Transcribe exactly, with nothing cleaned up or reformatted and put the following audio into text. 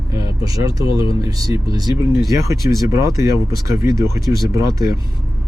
Е, Пожертвували, вони всі були зібрані. Я хотів зібрати, я випускав відео, хотів зібрати.